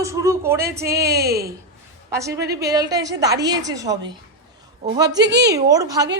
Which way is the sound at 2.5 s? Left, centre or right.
Centre.